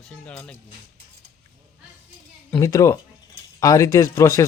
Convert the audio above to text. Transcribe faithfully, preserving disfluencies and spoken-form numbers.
મિત્રો, આ રીતે જ પ્રોસેસ.